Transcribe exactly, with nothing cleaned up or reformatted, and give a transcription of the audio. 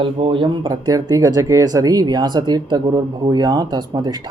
கல்போயம் பிரத்யர்த்தி Gajakesari வியாசதீர்த்த குருர்பூயா தஸ்மதிஷ்டா.